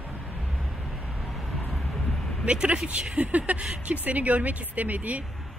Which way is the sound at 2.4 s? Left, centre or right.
Right.